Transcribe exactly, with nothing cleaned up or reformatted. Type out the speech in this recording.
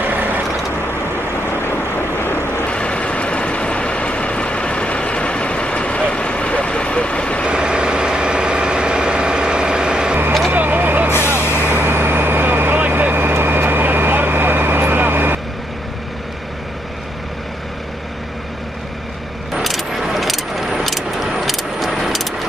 Pull the whole hook out. So go like this. Yeah, the bottom part, pull it out.